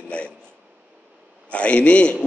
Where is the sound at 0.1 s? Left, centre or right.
Left.